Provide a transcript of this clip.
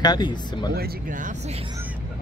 Caríssima, né? Ou é de graça.